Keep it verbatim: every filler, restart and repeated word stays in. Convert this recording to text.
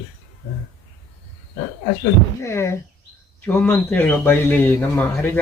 ಅಷ್ಟೊತ್ತಿಗೆ ಚೋಮ ಅಂತೇಳಿ ಒಬ್ಬ ಇಲ್ಲಿ ನಮ್ಮ ಹರಿಜ.